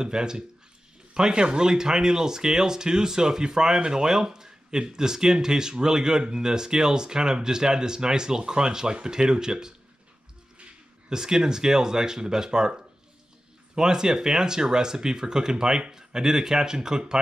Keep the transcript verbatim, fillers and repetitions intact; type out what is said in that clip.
Fancy. Pike have really tiny little scales too, so if you fry them in oil, it, the skin tastes really good and the scales kind of just add this nice little crunch like potato chips. The skin and scales is actually the best part. If you wanna see a fancier recipe for cooking pike, I did a catch and cook pike.